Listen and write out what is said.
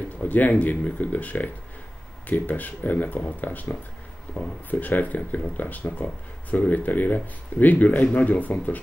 A gyengén működő sejt képes ennek a hatásnak, a sejtkentő hatásnak a fölvételére. Végül egy nagyon fontos